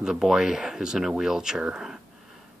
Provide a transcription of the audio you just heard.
The boy is in a wheelchair.